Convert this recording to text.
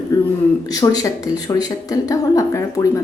সরিষার তেল। সরিষার তেলটা হলো আপনারা পরিমাণ।